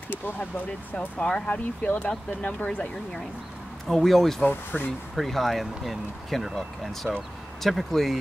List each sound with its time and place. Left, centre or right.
0.9 s speech: left
3.9 s speech: centre
4.5 s speech: left
5.1 s speech: centre